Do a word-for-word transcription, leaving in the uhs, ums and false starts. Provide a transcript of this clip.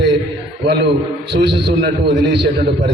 వాళ్ళు చూసిస్తున్నట్టు వదిలేసేటువంటి పరిస్థితి.